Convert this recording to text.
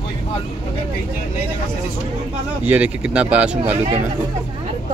ये देखिए कितना बड़ा सूंड भालू के में।